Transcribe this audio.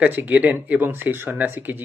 কাছে গেলেন এবং সেই সন্ন্যাসীকে।